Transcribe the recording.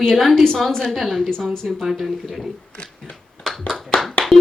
ఎలాంటి సాంగ్స్ అంటే అలాంటి సాంగ్స్ నేను పాడడానికి రెడీ.